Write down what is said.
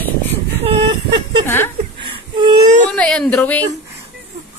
Ha? Muna yan drawing.